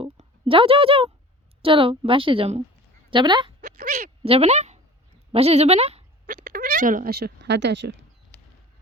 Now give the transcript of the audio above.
যাও যাও যাও, চলো বাসে যাবো। যাবে না? যাবে না? বাসে যাবে না? চলো আসো, হাতে আসো।